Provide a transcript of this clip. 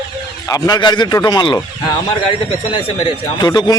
আপনার গাড়িতে টোটো মারলো? হ্যাঁ, আমার গাড়িতে পেছনে এসে মেরেছে আমার। টোটো কোন?